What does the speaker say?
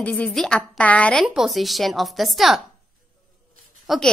This is the apparent position of the star. Okay.